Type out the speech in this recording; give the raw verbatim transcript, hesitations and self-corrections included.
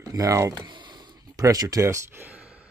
Now, pressure test.